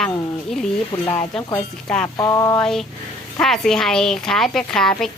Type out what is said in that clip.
งอีหลีพุ้นล่ะ จั่งค่อยสิกล้าปล่อย ถ้าสิให้ขายไปฆ่าไป